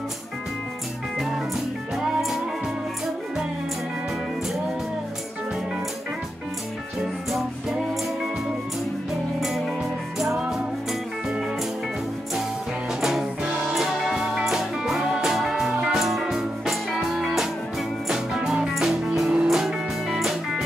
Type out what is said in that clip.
'Cause I'll be back around just when. Just don't second guess yourself. When the sun won't shine, I'm asking you.